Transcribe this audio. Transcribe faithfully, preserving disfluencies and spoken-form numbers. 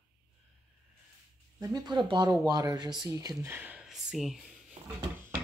Let me put a bottle of water just so you can see.